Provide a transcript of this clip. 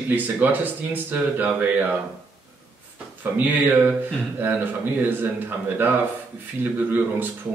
Gottesdienste, da wir ja eine Familie sind, haben wir da viele Berührungspunkte.